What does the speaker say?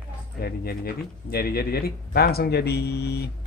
Jadi, langsung jadi.